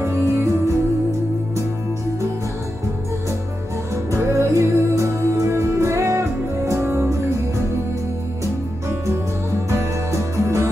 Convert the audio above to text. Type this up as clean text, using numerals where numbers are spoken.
You? Will you remember me?